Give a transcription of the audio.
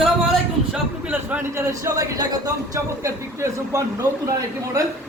আসসালামু আলাইকুম, স্বপ্ন বিলাস ফার্নিচারের সবাইকে স্বাগতম। চমৎকার ভিক্টোরিয়া সোফার নতুন আরেকটি মডেল।